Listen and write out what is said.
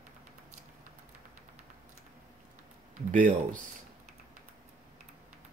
Bills.